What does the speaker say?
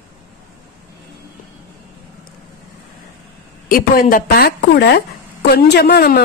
இப்போ இந்த பேக் கூட கொஞ்சமா நம்ம